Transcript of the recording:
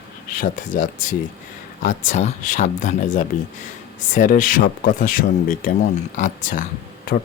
সাথে যাচ্ছি। আচ্ছা, সাবধানে যাবি। স্যারের সব কথা শুনবি, কেমন? আচ্ছা। ঠোঁট।